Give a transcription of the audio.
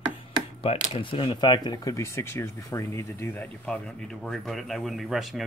But considering the fact that it could be 6 years before you need to do that, you probably don't need to worry about it, and I wouldn't be rushing out.